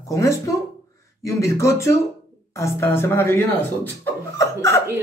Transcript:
Con esto y un bizcocho hasta la semana que viene a las 8. Y